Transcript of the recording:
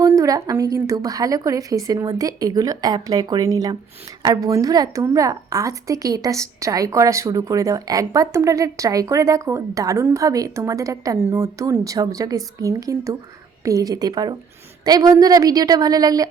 বন্ধুরা, আমি কিন্তু ভালো করে ফেসের মধ্যে এগুলো অ্যাপ্লাই করে নিলাম। আর বন্ধুরা, তোমরা আজ থেকে এটা ট্রাই করা শুরু করে দাও। একবার তোমরা এটা ট্রাই করে দেখো, দারুণভাবে তোমাদের একটা নতুন ঝকঝকে স্কিন কিন্তু পেয়ে যেতে পারো। তাই বন্ধুরা, ভিডিওটা ভালো লাগলে